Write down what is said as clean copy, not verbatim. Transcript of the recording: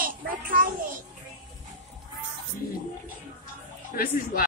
Mechanic. This is what.